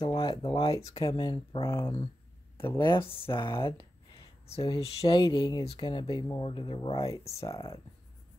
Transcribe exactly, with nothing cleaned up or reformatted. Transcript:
The light, the light's coming from the left side, so his shading is gonna be more to the right side.